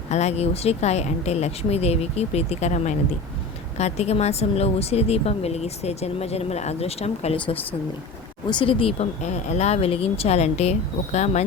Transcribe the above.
అలాగే ఉసిరికాయ అంటే లక్ష్మీదేవికి ప్రీతికరమైనది. కార్తీక మాసంలో ఉసిరి దీపం వెలిగిస్తే జన్మజన్మల అదృష్టం కలిసొస్తుంది. ఉసిరి దీపం ఎలా వెలిగించాలంటే ఒక.